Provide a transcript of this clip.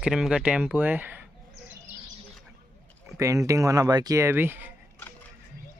Cream का tempo है, painting होना बाकी है अभी।